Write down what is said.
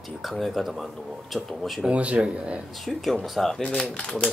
っていう考え方もあるのもちょっと面白い。面白いよね。宗教もさ、全然俺。